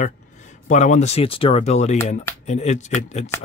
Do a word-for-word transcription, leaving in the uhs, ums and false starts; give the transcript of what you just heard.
But I wanted to see its durability, and, and it, it, it's.